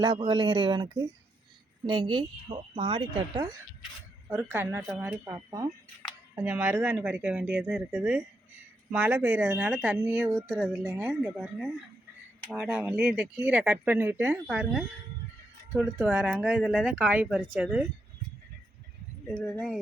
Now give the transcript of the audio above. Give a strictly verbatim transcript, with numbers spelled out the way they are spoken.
எல்லா புகழும் இறைவனுக்கு. இன்னைக்கு மாடி தோட்டம் ஒரு கண்ணோட்டம் மாதிரி பார்ப்போம். கொஞ்சம் மருதாணி பறிக்க வேண்டியதும் இருக்குது. மழை பெய்கிறதுனால தண்ணியே ஊற்றுறது இல்லைங்க. இங்கே பாருங்கள், வாடாமல்லி இந்த கீரை கட் பண்ணிவிட்டேன் பாருங்கள், துளுத்து வராங்க. இதில் தான் காய் பறித்தது. இதுதான்.